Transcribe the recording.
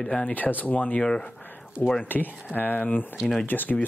And it has 1 year warranty, and you know, just give you